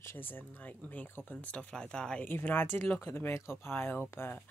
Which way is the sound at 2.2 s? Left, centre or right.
Left.